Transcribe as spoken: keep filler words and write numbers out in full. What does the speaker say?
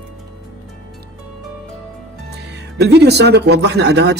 بالفيديو السابق وضحنا أداة.